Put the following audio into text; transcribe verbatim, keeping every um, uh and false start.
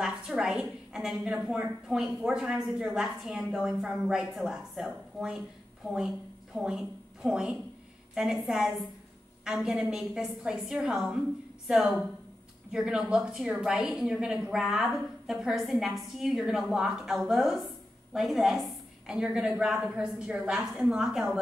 Left to right, and then you're gonna point, point four times with your left hand going from right to left. So point, point, point, point. Then it says, I'm gonna make this place your home. So you're gonna look to your right and you're gonna grab the person next to you. You're gonna lock elbows like this, and you're gonna grab the person to your left and lock elbows.